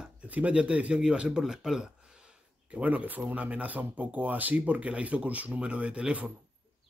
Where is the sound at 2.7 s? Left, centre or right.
Right.